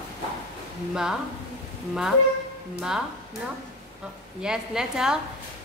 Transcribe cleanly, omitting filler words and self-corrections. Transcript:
M, M, M, no. Yes, letter.